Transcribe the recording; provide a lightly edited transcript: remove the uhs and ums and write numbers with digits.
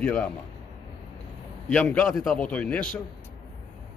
Rama. Jam gati ta votoj nesër.